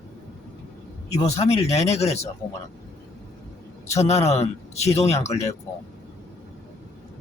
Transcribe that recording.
이번 3일 내내 그랬어, 보면은. 첫날은 시동이 안 걸렸고.